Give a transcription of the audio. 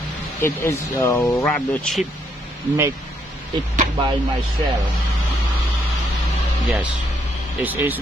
It is rather cheap, make it by myself. Yes, this is.